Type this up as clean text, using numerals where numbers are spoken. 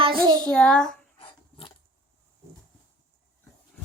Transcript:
Ka hria.